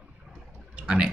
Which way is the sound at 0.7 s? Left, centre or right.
Centre.